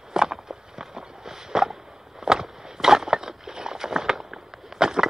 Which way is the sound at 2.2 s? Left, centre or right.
Centre.